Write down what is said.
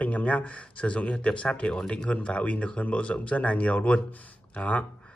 Anh em nhá. Sử dụng như tiệp sáp thì ổn định hơn và uy lực hơn mẫu rỗng rất là nhiều luôn. Đó.